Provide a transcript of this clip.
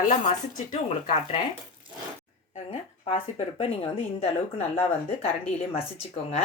நல்லா மசிச்சுட்டு உங்களுக்கு காட்டுறேன். பாசிப்பருப்பை நீங்கள் வந்து இந்த அளவுக்கு நல்லா வந்து கரண்டியிலே மசிச்சுக்கோங்க.